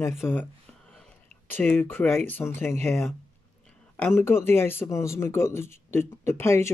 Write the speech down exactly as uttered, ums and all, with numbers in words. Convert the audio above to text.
Effort to create something here. And we've got the Ace of Wands and we've got the, the, the Page